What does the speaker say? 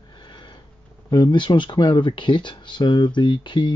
This one's come out of a kit, so the key